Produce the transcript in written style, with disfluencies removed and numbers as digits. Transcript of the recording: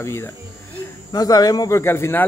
Vida. No sabemos porque al final.